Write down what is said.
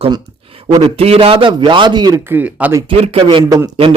ஒரு தீராத வியாதி இருக்கு, அதை தீர்க்க வேண்டும் என்று.